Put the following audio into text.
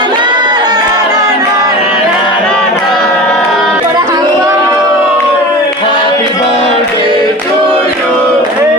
Happy birthday to you.